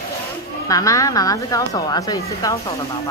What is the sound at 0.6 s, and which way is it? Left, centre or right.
Speech, centre.